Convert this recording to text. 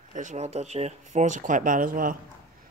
As well dodgy. Floors are quite bad as well.